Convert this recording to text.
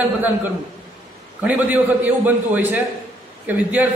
પ્રદાન કરવું. ઘણી બધી વખત એવું બનતું હોય છે કે વિદ્યાર્થી.